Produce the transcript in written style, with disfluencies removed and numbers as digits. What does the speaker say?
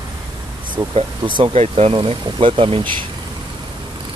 Do São Caetano, né? Completamente.